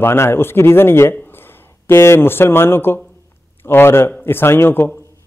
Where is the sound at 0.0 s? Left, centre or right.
Left.